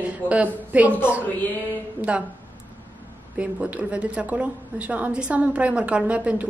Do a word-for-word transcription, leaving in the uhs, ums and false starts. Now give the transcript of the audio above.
Uh, paint. Soft ochru e... Da. Paint pot. Îl vedeți acolo? Așa. Am zis să am un primer ca lumea pentru.